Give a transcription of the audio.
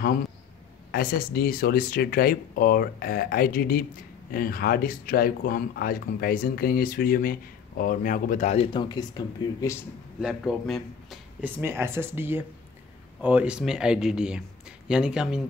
हम SSD solid state drive और IDD hard disk drive को हम आज कंपैरिजन करेंगे इस वीडियो में। और मैं आपको बता देता हूँ किस लैपटॉप में इसमें SSD है और इसमें IDD है, यानी कि हम इन